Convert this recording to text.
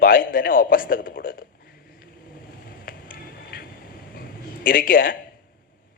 ಬಾಯಿಂದನೇ ವಾಪಸ್ ತೆಗೆದು ಬಿಡೋದು. ಇದಕ್ಕೆ.